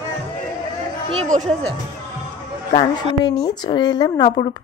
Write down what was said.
কি বসেছে? গান শুনে নিয়ে চলে এলাম নবরূপ।